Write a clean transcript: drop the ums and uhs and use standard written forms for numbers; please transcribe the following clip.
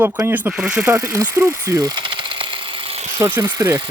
Було б, звісно, прочитати інструкцію, що чим стригти.